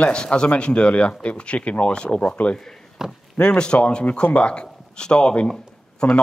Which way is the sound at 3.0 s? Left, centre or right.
Centre.